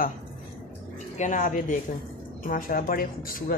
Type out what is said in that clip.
ठीक है ना। आप ये देख लें माशाअल्लाह बड़े खूबसूरत।